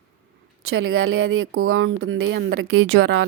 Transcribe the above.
చలిగాలి అది ఎక్కువగా ఉంటుంది, అందరికీ జ్వరాలు.